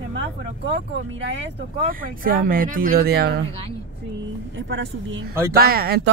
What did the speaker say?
Semáforo, Coco, mira esto, Coco, el Se ha metido, diablo. Sí, es para su bien. Ahí está. Vaya, entonces.